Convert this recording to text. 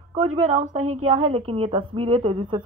कुछ भी अनाउंस नहीं किया है, लेकिन ये तस्वीरें तेजी से।